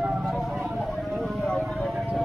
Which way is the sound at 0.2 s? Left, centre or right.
Centre.